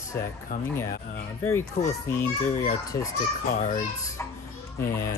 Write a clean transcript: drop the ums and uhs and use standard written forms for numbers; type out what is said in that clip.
Set coming out. Very cool theme, very artistic cards, and